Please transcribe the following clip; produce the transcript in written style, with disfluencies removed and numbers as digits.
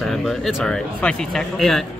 Sad, but it's all right. Spicy tackle. Yeah.